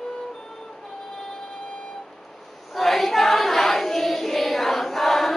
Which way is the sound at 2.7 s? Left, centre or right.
Centre.